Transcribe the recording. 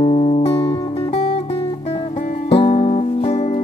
(no speech)